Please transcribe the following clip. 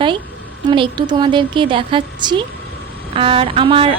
মানে একটু তোমাদেরকে দেখাচ্ছি। আর আমার